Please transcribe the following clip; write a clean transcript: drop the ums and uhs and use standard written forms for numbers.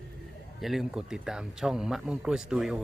อย่าลืมกดติดตามช่องมะม่วงกล้วยสตูดิโอ